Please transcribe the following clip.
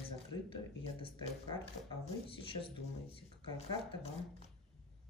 Закрытую, я достаю карту, а вы сейчас думаете, какая карта вам.